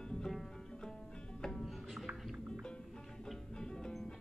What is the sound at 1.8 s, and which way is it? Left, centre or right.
Music, centre.